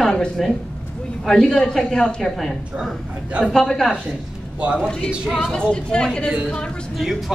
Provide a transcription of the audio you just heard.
Congressman, are you going to take the health care plan? Sure. The public option? Well, I want the exchange. The whole point is, do you